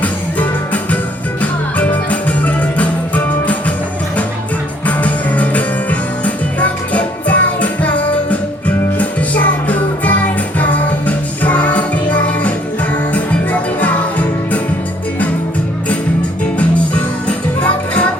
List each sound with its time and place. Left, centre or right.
0.0 s music: left
4.9 s music: left
17.2 s music: left